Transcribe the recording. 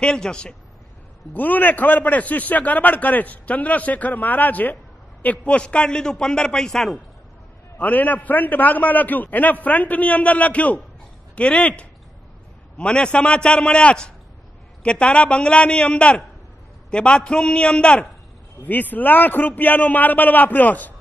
Fail જશે. ગુરુને ખબર પડે શિષ્ય ગરબડ કરે છે. ચંદ્રશેખર મહારાજે એક પોસ્ટકાર્ડ લીધું 15 પૈસાનું અને એના ફ્રન્ટ ભાગમાં લખ્યું, એના ફ્રન્ટની અંદર લખ્યું, કિરીટ, મને સમાચાર મળ્યા છે કે તારા બંગલાની અંદર તે બાથરૂમની અંદર 20 લાખ રૂપિયાનો માર્બલ વાપર્યો છે.